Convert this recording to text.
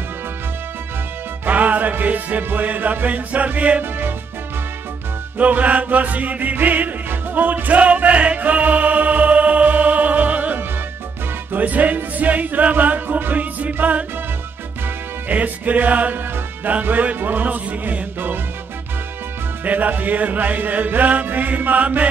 Para que se pueda pensar bien, logrando así vivir mucho mejor. Tu esencia y trabajo principal es crear, dando el conocimiento de la tierra y del gran firmamento.